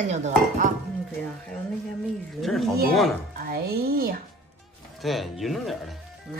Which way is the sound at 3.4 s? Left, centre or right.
Right.